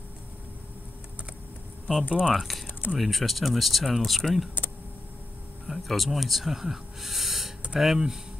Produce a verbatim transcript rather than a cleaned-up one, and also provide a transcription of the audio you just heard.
Or black. That'll be interesting on this terminal screen. That goes white. um,